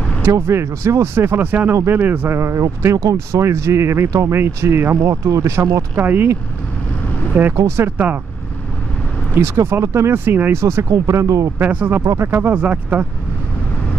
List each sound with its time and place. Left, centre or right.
0.3 s speech: right
2.3 s speech: right
5.9 s speech: right
7.5 s speech: right
9.4 s speech: right
10.5 s speech: right
10.9 s speech: right
11.7 s speech: right
12.0 s speech: right
12.3 s speech: right